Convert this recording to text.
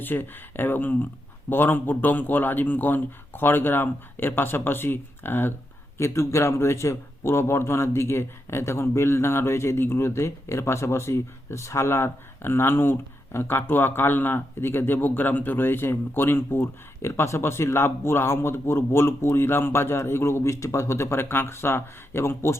এবং বহরমপুর, ডোমকল, আজিমগঞ্জ, খড়গ্রাম, এর পাশাপাশি কেতুগ্রাম রয়েছে পূর্ব বর্ধমানের দিকে, দেখুন বেলডাঙ্গা রয়েছে এদিকগুলোতে। এর পাশাপাশি সালার, নানুর, কাটোয়া, কালনা, এদিকে দেবগ্রাম তো রয়েছে, করিমপুর, এর পাশাপাশি লাভপুর, আহমদপুর, বোলপুর, ইলামবাজার, এগুলো বৃষ্টিপাত হতে পারে, কাঁকসা এবং।